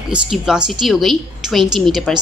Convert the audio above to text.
इसकी वेलोसिटी हो गई 20 मीटर पर।